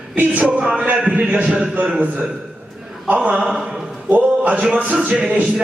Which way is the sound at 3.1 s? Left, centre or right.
Right.